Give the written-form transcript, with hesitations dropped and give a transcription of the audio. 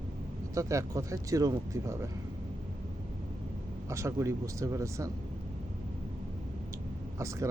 অর্থাৎ এক কথায় চিরমুক্তি পাবে। আশা করি বুঝতে পেরেছেন। আজকের।